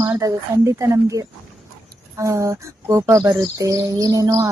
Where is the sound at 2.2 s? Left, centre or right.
Right.